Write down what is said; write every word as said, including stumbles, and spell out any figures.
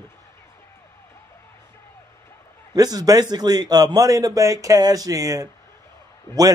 This is basically a Money in the Bank cash in with